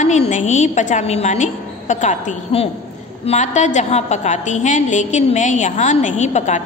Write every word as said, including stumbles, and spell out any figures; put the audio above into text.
माने नहीं, पचामी माने पकाती हूँ। माता जहाँ पकाती हैं लेकिन मैं यहाँ नहीं पकाती।